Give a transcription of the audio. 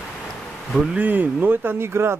Блин, ну это не град.